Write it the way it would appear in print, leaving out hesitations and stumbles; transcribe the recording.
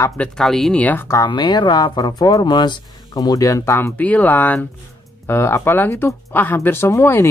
Update kali ini ya, kamera, performance, kemudian tampilan, apalagi tuh, hampir semua ini.